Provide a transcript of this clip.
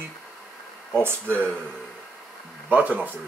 of the button of the